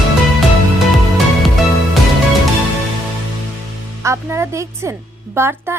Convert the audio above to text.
আপনারা দেখছেন বার্তা।